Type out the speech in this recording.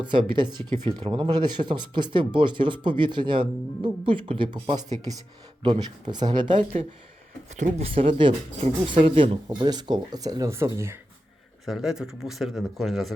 Це обійдеться тільки фільтром. Воно може десь щось там сплести в бочці, розповітрення, ну будь-куди попасти якісь домішки. Заглядайте в трубу всередину, обов'язково. Оце Льон, зовні. Заглядайте в трубу всередину кожен раз.